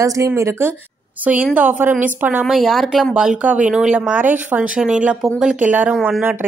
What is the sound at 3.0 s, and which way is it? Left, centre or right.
Speech, centre.